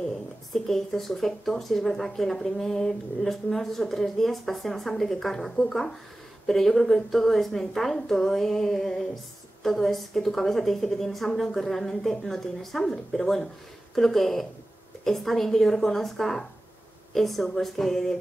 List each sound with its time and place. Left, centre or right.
0.0 s a woman's voice: centre